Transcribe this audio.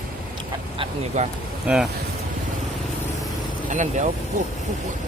อัดนี่กว่า เออ อันนั้นเดี๋ยวพูด